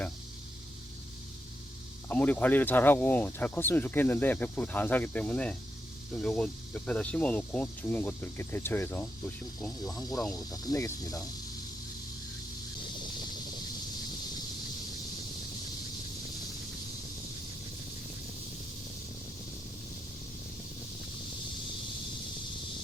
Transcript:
아무리 관리를 잘하고 잘 컸으면 좋겠는데 100% 다 안 살기 때문에 좀 요거 옆에다 심어 놓고 죽는 것들 이렇게 대처해서 또 심고 요 한 고랑으로 다 끝내겠습니다.